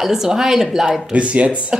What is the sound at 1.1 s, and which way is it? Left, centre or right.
Speech, right.